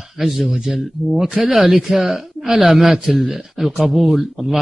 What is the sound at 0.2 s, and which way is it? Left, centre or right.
A man's voice, centre.